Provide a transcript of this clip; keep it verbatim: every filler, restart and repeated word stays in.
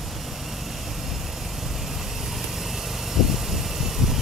(no speech)